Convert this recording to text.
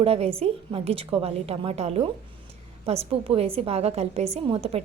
కూడా వేసి మగ్గించుకోవాలి టమాటాలు. పసుపు ఉప్పు వేసి బాగా కలిపేసి మూత.